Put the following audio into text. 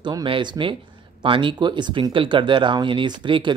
तो मैं इसमें पानी को स्प्रिंकल कर दे रहा हूँ, यानी स्प्रे के।